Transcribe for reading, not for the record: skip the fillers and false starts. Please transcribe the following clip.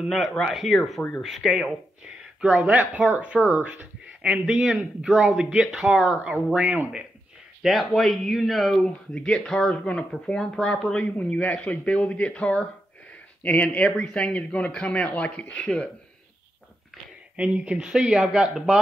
Nut right here for your scale. Draw that part first, and then draw the guitar around it. That way you know the guitar is going to perform properly when you actually build the guitar, and everything is going to come out like it should. And you can see I've got the